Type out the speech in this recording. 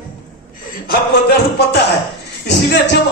आपको दर्द पता है, इसीलिए जब।